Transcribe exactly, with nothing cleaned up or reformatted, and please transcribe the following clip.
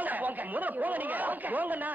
போங்க, முதல்ல போங்க, நீங்க போங்கண்ணா.